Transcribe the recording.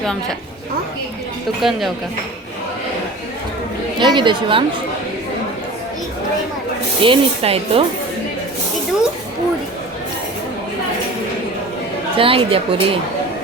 ಶಿವಾಂಶ, ತುಕ್ಕನ್ ಜೌಕ ಹೇಗಿದೆ ಶಿವಾಂಶ್? ಏನು ಇಷ್ಟ ಆಯಿತು? ಇದು ಪೂರಿ. ಚೆನ್ನಾಗಿದೆಯಾ ಪೂರಿ?